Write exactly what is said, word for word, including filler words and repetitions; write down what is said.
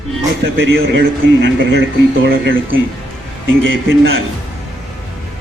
மூத்த பெரியோர்களுக்கும் நண்பர்களுக்கும் தோழர்களுக்கும் இங்கே பின்னால்.